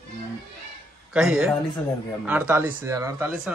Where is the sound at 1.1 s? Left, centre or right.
Centre.